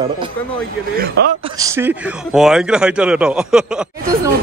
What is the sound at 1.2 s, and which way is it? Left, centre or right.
Speech, right.